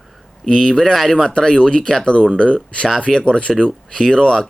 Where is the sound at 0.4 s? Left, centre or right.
Centre.